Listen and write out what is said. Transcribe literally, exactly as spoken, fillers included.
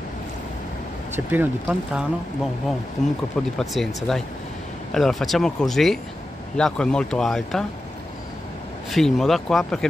C'è pieno di pantano. Buon, buon, comunque un po' di pazienza, dai. Allora facciamo così, l'acqua è molto alta, filmo da qua perché